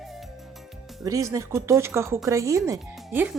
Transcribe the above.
В різних куточках України їх